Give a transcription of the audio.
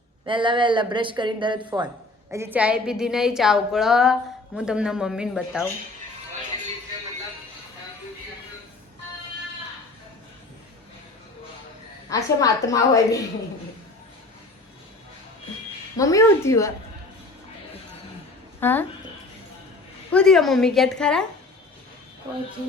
વહેલા વહેલા બ્રશ કરીને તરત ફોન. હજી ચાય પીધી નહીં, ચા ઉકળો. હું તમને મમ્મીને બતાવું. આ છે આત્મા હોય. મમ્મી, એવું થયું? હા, શું થયું મમ્મી? કેત ખરા?